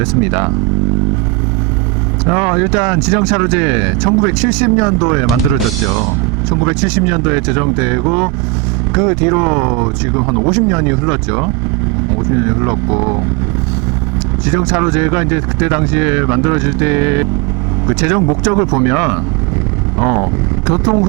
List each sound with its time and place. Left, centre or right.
0.0 s speech: centre
2.2 s speech: right
6.5 s speech: right
14.4 s speech: centre
20.7 s speech: centre